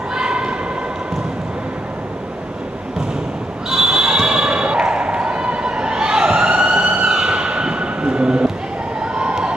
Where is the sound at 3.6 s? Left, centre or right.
Centre.